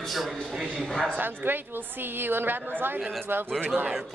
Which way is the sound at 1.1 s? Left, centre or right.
Right.